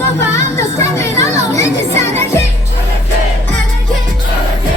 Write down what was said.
I'm just scrapping alone in this anarchy. Anarchy.